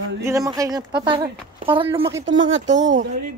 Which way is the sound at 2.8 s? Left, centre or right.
Right.